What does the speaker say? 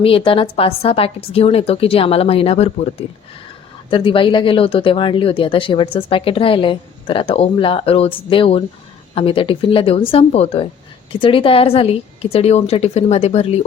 मी येतानाच 5-6 packets घेऊन येतो की जे आम्हाला महिनाभर पुरतील. तर दिवाळीला गेलो होतो तेव्हा आणली होती, आता शेवटचंच पॅकेट राहिलं आहे. तर आता ओमला रोज देऊन आम्ही त्या टिफिनला देऊन संपवतोय. खिचडी तयार झाली, खिचडी ओमच्या टिफिनमध्ये भरली.